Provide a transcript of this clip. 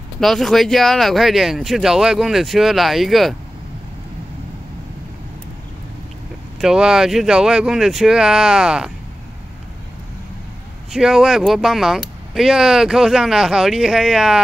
老师回家了，快点去找外公的车，哪一个？走啊，去找外公的车啊！需要外婆帮忙。哎呀，扣上了，好厉害呀！